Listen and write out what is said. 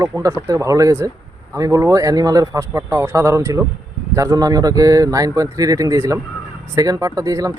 কোনটা সবথেকে ভালো লেগেছে? আমি বলবো অ্যানিমালের ফার্স্ট পার্টটা অসাধারণ ছিল, যার জন্য আমি ওটাকে 9.3 রেটিং দিয়েছিলাম। সেকেন্ড পার্টটা দিয়েছিলাম।